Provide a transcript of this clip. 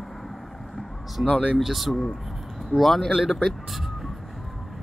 So now let me just run a little bit.